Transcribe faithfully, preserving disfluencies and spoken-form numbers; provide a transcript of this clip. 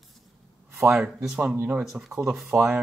Fire. This one, you know, it's called a fire.